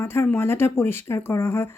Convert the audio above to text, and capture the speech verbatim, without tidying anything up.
মাথার ময়লাটা পরিষ্কার করা হয়।